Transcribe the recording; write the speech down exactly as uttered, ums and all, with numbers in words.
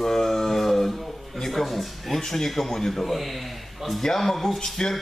Э, никому. Лучше никому не давать. Я могу в четверг.